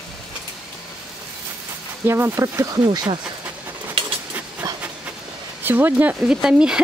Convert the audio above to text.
Я вам пропихну сейчас. Сегодня